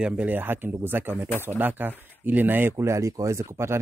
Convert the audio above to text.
Mbele ya haki ndugu zake wametoa sadaka ili na yeye kule aliko aweze kupata.